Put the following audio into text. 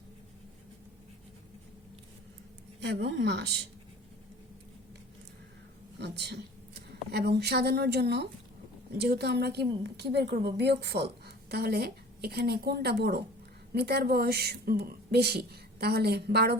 এবং মাস। আচ্ছা, এবং সাজানোর জন্য যেহেতু আমরা কি কি বের করব, বিয়োগফল, তাহলে এখানে কোনটা বড়? মিতার বয়স বেশি, তাহলে 12।